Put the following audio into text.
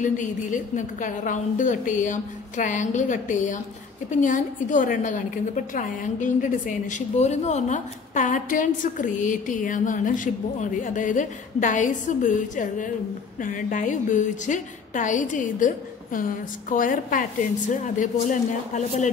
രീതിയിൽ നിങ്ങൾക്ക് round cut ചെയ്യാം, ട്രയാങ്കിൾ കട്ട് ചെയ്യാം. ഇപ്പം ഞാൻ ഇത് ഒരെണ്ണം കാണിക്കുന്നത്. ഇപ്പം ട്രയാങ്കിളിന്റെ ഡിസൈൻ ഷിബോരി എന്ന് പറഞ്ഞാൽ പാറ്റേൺസ് ക്രിയേറ്റ് ചെയ്യാന്നാണ് ഷിബോരി. അതായത് ഡൈ ഉപയോഗിച്ച് ടൈ ചെയ്ത് സ്ക്വയർ പാറ്റേൺസ്, അതേപോലെ തന്നെ പല പല.